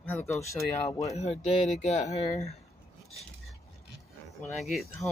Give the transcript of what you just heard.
I have to go show y'all what her daddy got her when I get home.